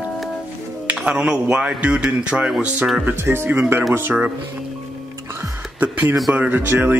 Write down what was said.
I don't know why dude didn't try it with syrup. It tastes even better with syrup. The peanut butter, the jelly.